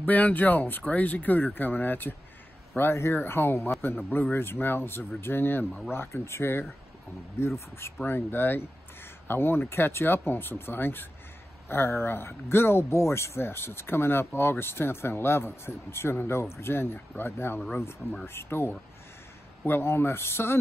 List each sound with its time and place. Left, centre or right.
0.0 s speech: left
2.8 s speech: left
8.0 s speech: left